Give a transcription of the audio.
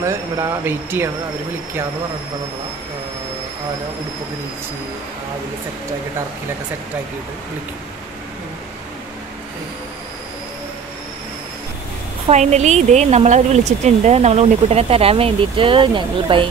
ഇവിടെ വെയിറ്റ് ചെയ്യാണ്. അവർ വിളിക്കാന്ന് പറഞ്ഞിട്ടുണ്ട് നമ്മളെ. അവനെ ഉടുപ്പൊക്കെ വിളിച്ച് അതിൽ സെറ്റാക്കി ടർക്കിലൊക്കെ സെറ്റാക്കിയിട്ട് വിളിക്കും. ഫൈനലി ഇതേ നമ്മളവർ വിളിച്ചിട്ടുണ്ട്. നമ്മൾ ഉണ്ണിക്കുട്ടനെ തരാൻ വേണ്ടിയിട്ട് ഞങ്ങൾ.